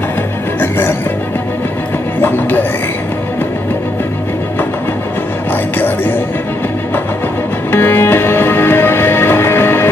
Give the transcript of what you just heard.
And then, one day, I got in.